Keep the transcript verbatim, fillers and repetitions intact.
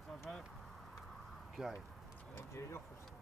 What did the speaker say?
Okay. Thank you.